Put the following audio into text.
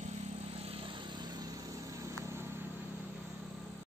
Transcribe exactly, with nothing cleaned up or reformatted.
(no speech)